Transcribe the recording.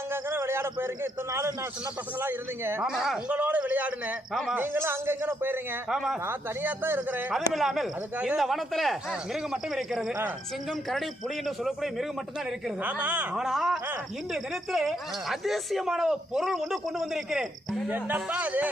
அங்கங்க விளையாட போயிருக்கீங்க. இத்தனை நாள் நான் சின்ன பசங்களா இருந்தீங்க, உங்களோட விளையாடுனேன். நீங்களும் அங்க இங்கன்னு போயிருங்க. நான் தனியா தான் இருக்கிறேன். அதுவும் இல்லாமல் இந்த வனத்துல மிருகம் மட்டும் இருக்கிறது. சிங்கம், கரடி, புலி என்று சொல்லக்கூடிய மிருகம் மட்டும் தான் இருக்கிறது. ஆனா இன்றைய தினத்திலே அதிசயமான ஒரு பொருள் ஒன்று கொண்டு வந்திருக்கிறேன். என்னப்பா அது?